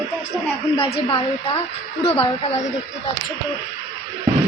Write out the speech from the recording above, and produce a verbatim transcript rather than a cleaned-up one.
আসলাম, এখন বাজে বারোটা, পুরো বারোটা বাজে, দেখতে পাচ্ছ তো।